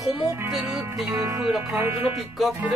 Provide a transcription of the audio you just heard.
こもってるっていう風な感じのピックアップで。